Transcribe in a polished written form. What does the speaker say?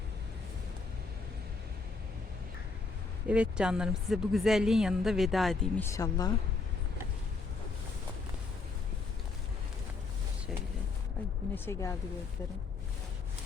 Evet canlarım, size bu güzelliğin yanında veda edeyim inşallah. Şöyle. Ay, güneşe geldi gözlerim.